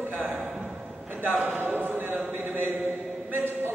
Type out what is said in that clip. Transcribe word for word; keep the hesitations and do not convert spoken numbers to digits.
Elkaar. En daarom loven en aanbidden wij u met.